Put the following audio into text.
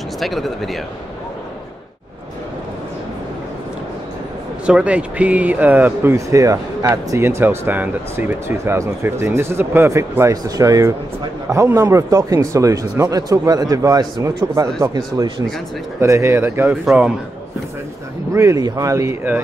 Take a look at the video. So we're at the HP booth here at the Intel stand at CeBIT 2015. This is a perfect place to show you a whole number of docking solutions. I'm not going to talk about the devices, I'm going to talk about the docking solutions that are here that go from really highly